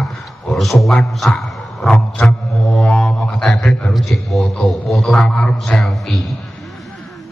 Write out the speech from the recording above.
Sowan sak 2 jam ngomong tablet baru cek foto, foto ra marem selfie.